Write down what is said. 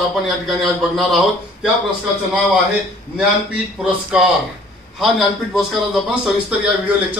आपण या ठिकाणी आज बघणार आहोत. त्या पुरस्काराचं नाव आहे ज्ञानपीठ पुरस्कार. हा ज्ञानपीठ पुरस्कार आज आपण सविस्तर या व्हिडिओ लेक्चर.